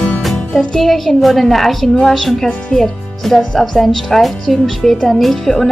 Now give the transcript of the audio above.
Das Tigerchen wurde in der Arche Noah schon kastriert, sodass es auf seinen Streifzügen später nicht für